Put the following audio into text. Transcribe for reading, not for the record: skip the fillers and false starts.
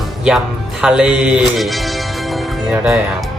ยำทะเล นี่เราได้ครับ